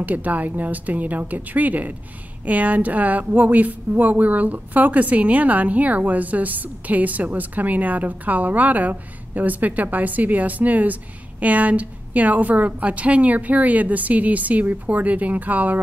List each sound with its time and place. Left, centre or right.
0.0 s a woman's voice: right